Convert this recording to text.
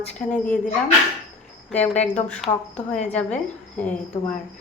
মাঝখানে দিয়ে দিলাম, দেখবে একদম শক্ত হয়ে যাবে তোমার।